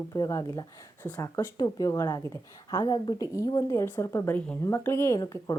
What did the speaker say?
ಉಪಯೋಗ ಆಗಿಲ್ಲ. ಸೊ ಸಾಕಷ್ಟು ಉಪಯೋಗಗಳಾಗಿದೆ. ಹಾಗಾಗಿಬಿಟ್ಟು ಈ ಒಂದು 2000 ರೂಪಾಯಿ ಬರೀ ಹೆಣ್ಮಕ್ಳಿಗೆ ಏನಕ್ಕೆ ಕೊಡಬೇಕು?